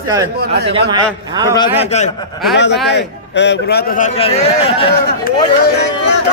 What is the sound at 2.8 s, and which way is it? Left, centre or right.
A man's voice, left.